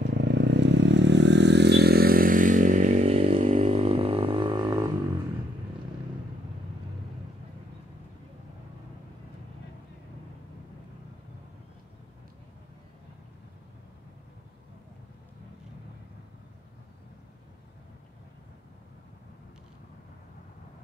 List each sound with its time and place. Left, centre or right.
0.0 s vehicle: right; by 4.9 s centre